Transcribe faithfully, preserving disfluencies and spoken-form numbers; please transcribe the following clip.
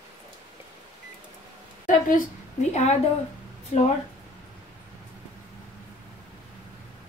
Step is we add the flour.